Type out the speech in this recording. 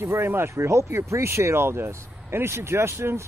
You very much. We hope you appreciate all this. Any suggestions?